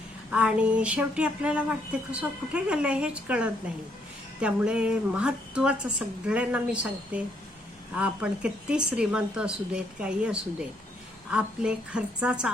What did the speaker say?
आणि शेवटी आपल्याला वाटते कसं कुठे गेलं हेच कळत नाही. त्यामुळे महत्त्वाचं सगळ्यांना मी सांगते, आपण किती श्रीमंत असू देत, काही असू देत, आपले खर्चाचा.